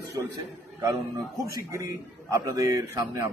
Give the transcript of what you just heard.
চলছে, কারণ খুব শিগগিরই আপনাদের সামনে।